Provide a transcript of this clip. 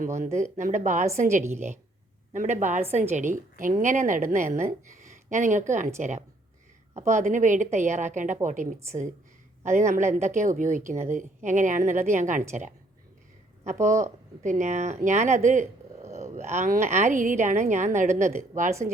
പോകുന്നത് നമ്മുടെ ബാൾസം ചെടിയില്ലേ, നമ്മുടെ ബാൾസം ചെടി എങ്ങനെ നടുന്നതെന്ന് ഞാൻ നിങ്ങൾക്ക് കാണിച്ചു തരാം. അപ്പോൾ അതിന് വേണ്ടി തയ്യാറാക്കേണ്ട പോട്ടി മിക്സ്, അത് നമ്മൾ എന്തൊക്കെയാണ് ഉപയോഗിക്കുന്നത്, എങ്ങനെയാണെന്നുള്ളത് ഞാൻ കാണിച്ചു തരാം. അപ്പോൾ പിന്നെ ഞാനത് ആ രീതിയിലാണ് ഞാൻ നടുന്നത്. ബാൾസം.